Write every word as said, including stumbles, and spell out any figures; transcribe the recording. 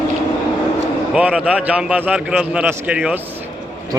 Bu arada Cambazlar Kralı'na rast geliyoruz.